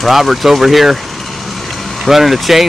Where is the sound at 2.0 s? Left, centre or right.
Centre.